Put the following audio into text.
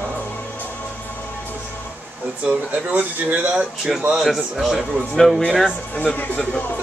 And so everyone, did you hear that? 2 months. Oh, everyone's no wiener in the.